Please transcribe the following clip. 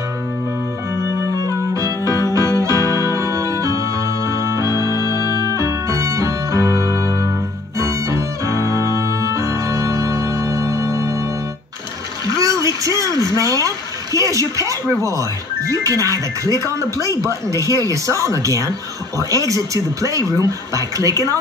Groovy tunes, man. Here's your pet reward. You can either click on the play button to hear your song again, or exit to the playroom by clicking on